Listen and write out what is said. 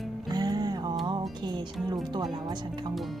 อ๋อโอเค ฉันรู้ตัวแล้วว่าฉันกังวล